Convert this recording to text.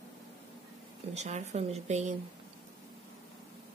مش عارفة، مش باين.